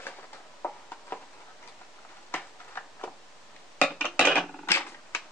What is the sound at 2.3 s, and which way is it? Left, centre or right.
Tick-tock, left.